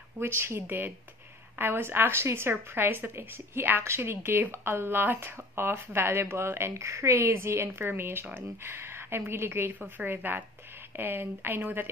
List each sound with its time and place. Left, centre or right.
0.2 s a woman's voice: right
9.8 s a woman's voice: right